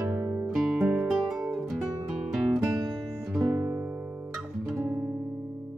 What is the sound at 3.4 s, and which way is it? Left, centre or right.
Music, right.